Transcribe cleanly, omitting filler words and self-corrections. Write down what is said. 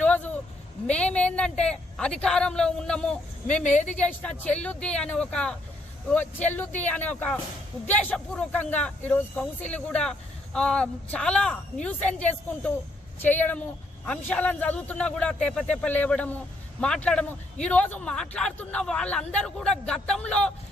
ఈరోజు మేమేందంటే అధికారంలో ఉన్నాము, మేము ఏది చేసినా చెల్లుద్ది అనే ఒక ఉద్దేశపూర్వకంగా ఈరోజు కౌన్సిల్ కూడా చాలా న్యూసెన్స్ చేసుకుంటూ చేయడము, అంశాలను చదువుతున్నా కూడా తెప్ప తెప్ప లేవడము, మాట్లాడము. ఈరోజు మాట్లాడుతున్న వాళ్ళందరూ కూడా గతంలో